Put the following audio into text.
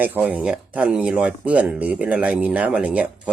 เขาอย่างเงี้ยท่านมีรอยเปื้อนหรือเป็นอะไรมีน้ำอะไรเงี้ย